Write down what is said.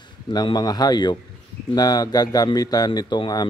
Ng mga hayop na gagamitan nitong.